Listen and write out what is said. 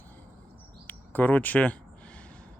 Короче.